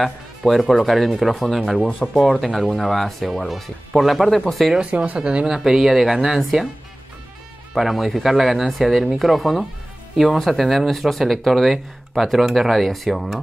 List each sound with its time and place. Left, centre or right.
0.0 s speech: centre
4.9 s speech: right
5.2 s speech: centre
5.6 s speech: centre
7.7 s speech: centre